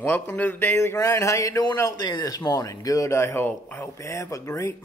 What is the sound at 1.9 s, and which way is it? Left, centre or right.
Speech, left.